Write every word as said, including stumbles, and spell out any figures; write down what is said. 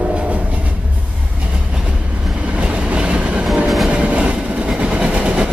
(no speech)